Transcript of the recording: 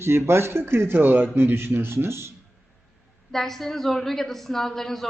Peki başka kriter olarak ne düşünürsünüz? Derslerin zorluğu ya da sınavların.